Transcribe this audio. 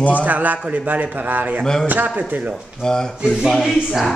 Star là con le balle per aria. Beh, oui. Ciapetelo. C'est fini ça.